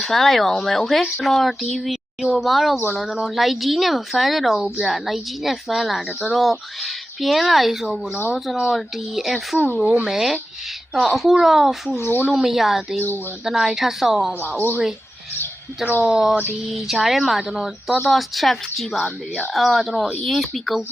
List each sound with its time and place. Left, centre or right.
0.0 s speech: centre
11.9 s speech: left
12.3 s speech: centre
16.0 s speech: centre